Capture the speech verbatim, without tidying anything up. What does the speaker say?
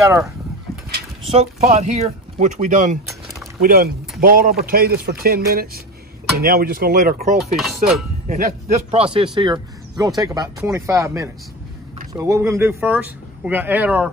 Got our soak pot here, which we done we done boiled our potatoes for ten minutes, and now we're just gonna let our crawfish soak. And that this process here is gonna take about twenty-five minutes. So what we're gonna do first, we're gonna add our